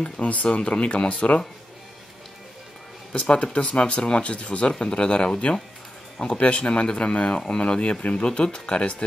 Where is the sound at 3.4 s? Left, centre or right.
Left.